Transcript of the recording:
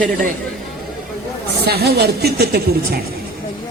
സഹവർത്തിത്വത്തെക്കുറിച്ചാണ്.